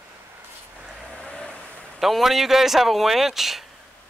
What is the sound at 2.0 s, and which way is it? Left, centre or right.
Speech, centre.